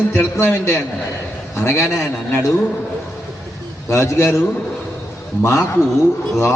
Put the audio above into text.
తిడుతున్నామండి ఆయన అనగానే ఆయన అన్నాడు, రాజుగారు మాకు.